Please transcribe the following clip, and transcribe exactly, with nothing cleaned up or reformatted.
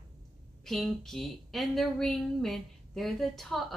Pinky and the Ring Man, they're the top.